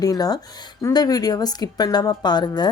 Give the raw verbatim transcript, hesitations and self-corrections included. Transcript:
அப்படின்னா இந்த வீடியோவை ஸ்கிப் பண்ணாமல் பாருங்கள்.